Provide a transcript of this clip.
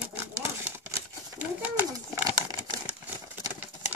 건데요. 엄청 맛있겠어요.